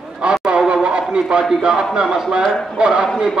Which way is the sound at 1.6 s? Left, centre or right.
Right.